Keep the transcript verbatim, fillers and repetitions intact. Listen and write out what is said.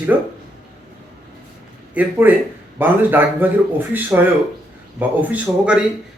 এরপরে বাংলাদেশ ডাক বিভাগের অফিস সহায়ক বা অফিস সহকারী।